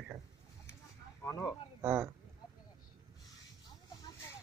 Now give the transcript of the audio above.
On हो। हाँ।